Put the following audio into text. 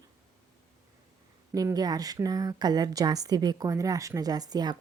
ನಿಮಗೆ ಅರಿಶಿನ ಕಲರ್ ಜಾಸ್ತಿ ಬೇಕು ಅಂದರೆ ಅರಿಶಿನ ಜಾಸ್ತಿ.